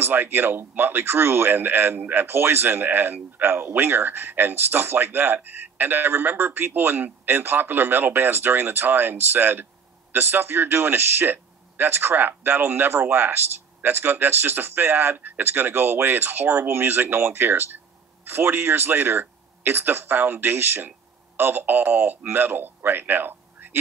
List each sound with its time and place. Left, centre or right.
0.0 s speech: right